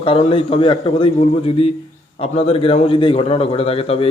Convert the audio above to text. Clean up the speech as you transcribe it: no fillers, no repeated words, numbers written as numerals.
কারণ নেই। তবে একটা কথাই বলবো, যদি আপনাদের গ্রামেও যদি এই ঘটনাটা ঘটে থাকে তবে।